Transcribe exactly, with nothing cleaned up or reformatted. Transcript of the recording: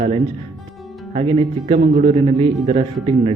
Challenge. ಹಾಗೆಯೇ ಚಿಕ್ಕಮಗಳೂರಿನಲ್ಲಿ ಇದರ ಶೂಟಿಂಗ್.